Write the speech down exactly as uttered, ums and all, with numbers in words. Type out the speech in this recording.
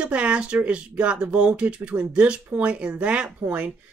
Capacitor has got the voltage between this point and that point.